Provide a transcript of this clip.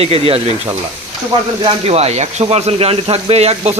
KG আসবে ইনশাল্লাহ। 100% guarantee ভাই, 100% গ্যারান্টি থাকবে, এক বছর।